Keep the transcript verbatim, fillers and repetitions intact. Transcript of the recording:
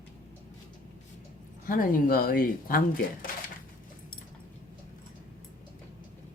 하나님과의 관계.